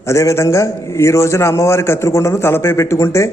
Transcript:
అదేవిధంగా ఈ రోజున అమ్మవారి కత్తిరికుండను తలపై పెట్టుకుంటే